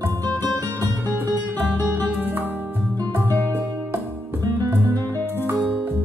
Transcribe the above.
(no speech)